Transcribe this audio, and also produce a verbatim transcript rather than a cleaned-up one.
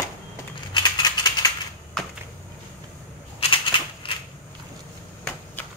(no speech)